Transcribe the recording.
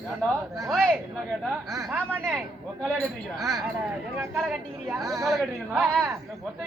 ஏண்டா? ஓய். என்ன கேட்டா? மாமாண்ணே. உக்காலே கட்டிக்கிறேன். அட, எங்க அக்கால கட்டிக்கிறியா? உக்கால கட்டிக்கிறேன்னா? ஆ. கொத்தை.